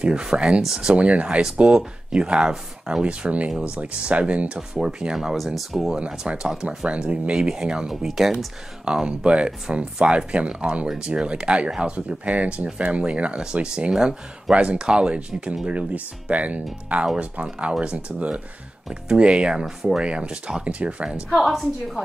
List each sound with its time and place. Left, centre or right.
0.0 s speech: right
0.9 s speech: right
5.1 s a woman's voice: centre
5.9 s speech: right
6.3 s speech: centre; by 13.4 s right
13.4 s speech: centre
15.9 s speech: right
16.9 s speech: right
19.6 s speech: centre
20.0 s speech: right
21.3 s a woman's voice: centre